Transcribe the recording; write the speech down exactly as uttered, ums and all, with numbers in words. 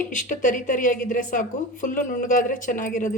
ಇಷ್ಟು ತರಿ ತರಿಯಾಗಿದ್ದರೆ ಸಾಕು, ಫುಲ್ಲು ನುಣ್ಣಗಾದರೆ ಚೆನ್ನಾಗಿರೋದು.